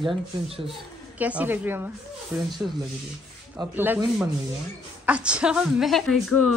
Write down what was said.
Young princess. कैसी लग रही हूँ मैं? प्रिंसेस लग रही है। अब तो क्वीन बन गई है। अच्छा मैं।